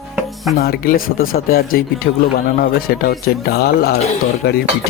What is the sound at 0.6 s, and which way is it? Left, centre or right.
Speech, left.